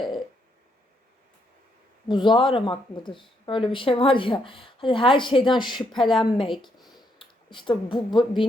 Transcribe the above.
Buzağı aramak mıdır? Öyle bir şey var ya. Hani her şeyden şüphelenmek. İşte bu.